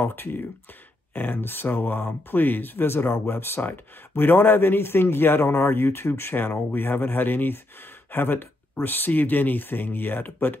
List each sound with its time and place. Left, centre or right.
0.0 s speech: left